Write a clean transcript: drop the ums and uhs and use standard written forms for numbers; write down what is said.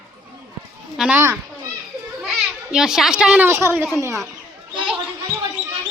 అనా, ఈమె సాష్టాంగ నమస్కారాలు చేస్తుంది ఈమె.